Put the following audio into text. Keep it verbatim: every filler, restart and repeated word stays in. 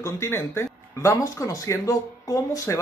Continente, vamos conociendo cómo se